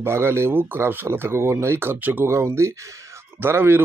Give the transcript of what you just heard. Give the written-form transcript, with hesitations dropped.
బాగా లేవు, క్రాప్స్ చాలా తక్కువగా ఉన్నాయి, ఖర్చు ఎక్కువగా ఉంది. ధర 1000.